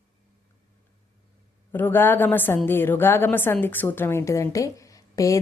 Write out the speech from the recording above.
రుగాగమ సంధి. రుగాగమ సంధికి సూత్రం ఏంటిదంటే